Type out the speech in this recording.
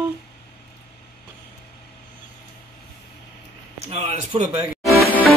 All right, let's put it back.